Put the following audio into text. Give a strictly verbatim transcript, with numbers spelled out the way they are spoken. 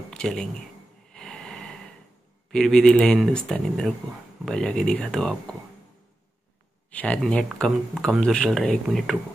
चलेंगे। फिर भी दिल है हिंदुस्तानी, रुको बजा के दिखाता हूँ आपको। शायद नेट कम कमज़ोर चल रहा है, एक मिनट रुको।